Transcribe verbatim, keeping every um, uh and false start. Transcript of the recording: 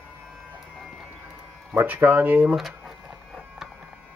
Mačkáním.